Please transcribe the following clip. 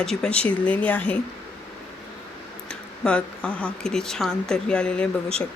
भाजी पण शिजलेली आहे. बघ, आहा, किती छान तर्री आलेली आहे, बघू शकता.